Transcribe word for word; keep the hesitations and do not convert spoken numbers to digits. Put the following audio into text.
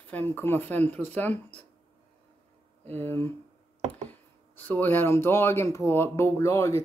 fem komma fem procent. Såg häromdagen på bolaget.